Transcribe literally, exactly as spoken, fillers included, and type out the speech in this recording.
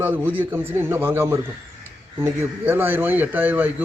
ஊதிய கமிஷனே இன்னும் வாங்காமல் இருக்கும். இன்றைக்கி ஏழாயிரம் ரூபாயும் எட்டாயிரம் ரூபாய்க்கும்.